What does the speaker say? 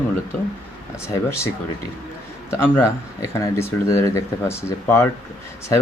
মূলত cyber security. তো আমরা এখানে ডিসপ্লেতে দেখতে পাচ্ছি যে পার্ট সাইবার।